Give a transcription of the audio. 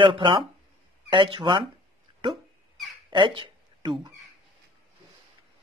From h1 to h2.